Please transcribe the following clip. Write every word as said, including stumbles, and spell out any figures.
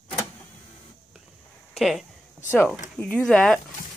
Okay, so you do that.